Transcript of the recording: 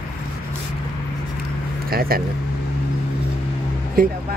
ขาสั่นนะ แบบว่า